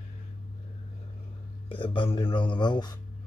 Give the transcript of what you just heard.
Bit of banding round the mouth.